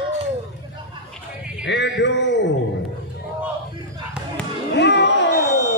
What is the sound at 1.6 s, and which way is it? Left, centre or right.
Speech, left.